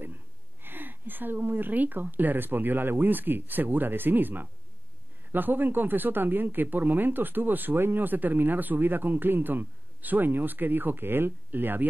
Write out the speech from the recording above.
Es algo muy rico, le respondió la Lewinsky, segura de sí misma. La joven confesó también que por momentos tuvo sueños de terminar su vida con Clinton, sueños que dijo que él le había